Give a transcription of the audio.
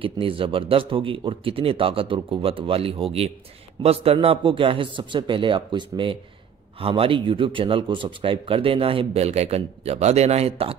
कितनी ज़बरदस्त होगी और कितनी ताकत और कुव्वत वाली होगी। बस करना आपको क्या है, सबसे पहले आपको इसमें हमारी YouTube channel को सब्सक्राइब कर देना है, बेल का आइकन दबा देना है ताकि।